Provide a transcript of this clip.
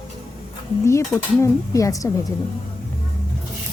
দিয়ে প্রথমে আমি পেঁয়াজটা ভেজে নেব।